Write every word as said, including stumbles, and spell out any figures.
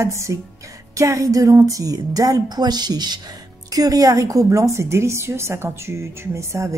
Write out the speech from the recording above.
C'est curry de lentilles, dalle pois chiche, curry haricots blancs, c'est délicieux ça quand tu, tu mets ça avec.